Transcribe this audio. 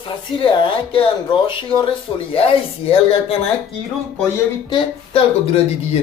শাশিরে কেন রসি ঘরে চলি আইছি এলগা কেন কিরম কইয়ে বিতে তেল কদুরা দি দিয়ে।